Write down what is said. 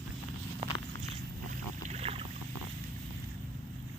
(no speech)